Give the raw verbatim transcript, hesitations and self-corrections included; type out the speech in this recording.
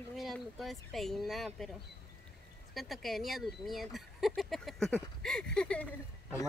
Mirando todo despeinada, pero les cuento que venía durmiendo.